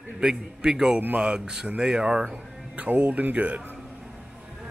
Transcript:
Big, big old mugs, and they are cold and good.